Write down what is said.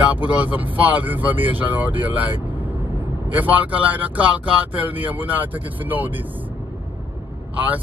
Put out some false information out there, like if Alkaline call Kartel name, we not take it for no this. Or